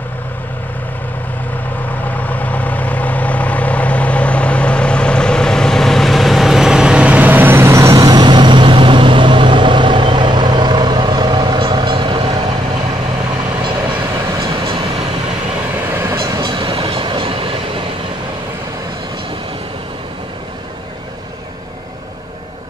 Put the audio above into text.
(no speech)